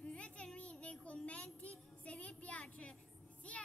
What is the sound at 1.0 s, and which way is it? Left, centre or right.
A child's voice, left.